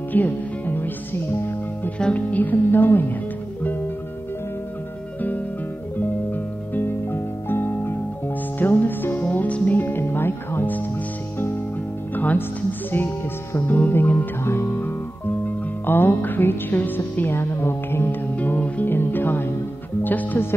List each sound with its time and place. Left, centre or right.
0.1 s music: left
2.0 s speech: centre
5.9 s music: left
13.7 s music: left
18.3 s music: left